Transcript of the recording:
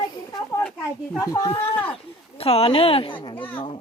กินข้าวโพดไก่กินข้าวโพด ขอเนอะ อาหารลูกน้อง